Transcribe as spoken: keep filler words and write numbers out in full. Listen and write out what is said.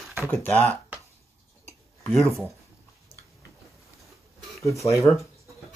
Look at that. Beautiful. Good flavor.